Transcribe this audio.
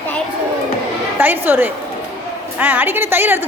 தயிர் சோறு. அடிக்கடி தயிர் எடுத்து.